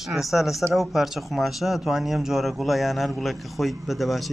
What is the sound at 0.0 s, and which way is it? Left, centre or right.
Speech, centre.